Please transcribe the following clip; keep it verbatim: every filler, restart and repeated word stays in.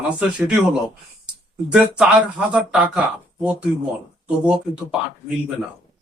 জানাচ্ছে সেটি হলো যে চার হাজার টাকা প্রতি মণ, তবুও কিন্তু পাট মিলবে না।